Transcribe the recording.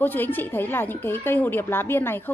Cô chú anh chị thấy là những cái cây hồ điệp lá biên này không.